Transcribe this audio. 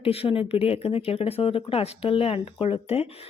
Tissue ಅನ್ನೋದು ಬಿಡಿ, ಯಾಕಂದರೆ ಕೆಳಗಡೆ ಸೋದ್ರೆ ಕೂಡ ಅಷ್ಟರಲ್ಲೇ ಅಂಟ್ಕೊಳ್ಳುತ್ತೆ.